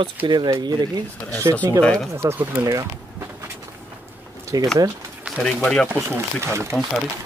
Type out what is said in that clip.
Superior रहेगी। ये देखिए स्टिचिंग के बाद ऐसा सूट मिलेगा। ठीक है सर। सर एक बार आपको सूट दिखा देता हूँ सारे।